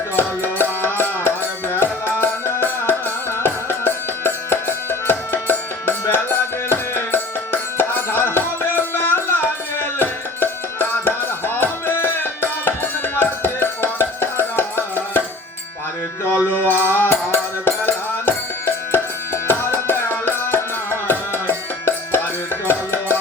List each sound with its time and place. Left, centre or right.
0.2 s music: left
16.6 s music: left